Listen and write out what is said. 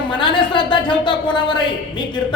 मनाने श्रद्धा ठेवता कोणावरही. मी कीर्तन.